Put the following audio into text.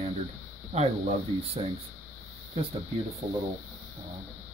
Standard. I love these things. Just a beautiful little.